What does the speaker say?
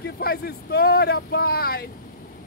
Que faz história, pai!